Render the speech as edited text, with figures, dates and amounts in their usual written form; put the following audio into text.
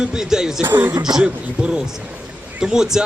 Ідею, з якою він жив і боровся. Тому ця